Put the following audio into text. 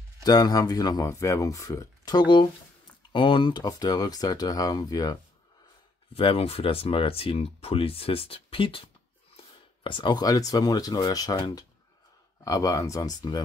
Dann haben wir hier nochmal Werbung für Toggo. Und auf der Rückseite haben wir Werbung für das Magazin Polizist Pete, was auch alle 2 Monate neu erscheint. Aber ansonsten werden